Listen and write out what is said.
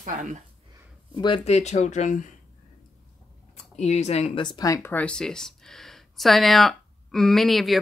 Fun with their children using this paint process. So now, many of you